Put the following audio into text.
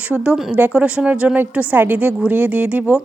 শুধু ডেকোরেশনের জন্য একটু সাইডে দিয়ে ঘুরিয়ে দিয়ে দিব।